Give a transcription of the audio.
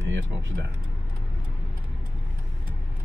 Eerst maar op z'n duim.